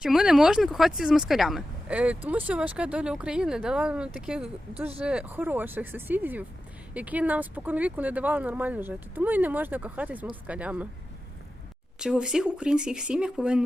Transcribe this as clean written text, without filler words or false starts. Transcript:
Чому не можна кохатися з москалями? Тому що важка доля України дала нам таких дуже хороших сусідів, які нам споконвіку не давали нормально жити. Тому і не можна кохатись з москалями. Чи у всіх українських сім'ях повинен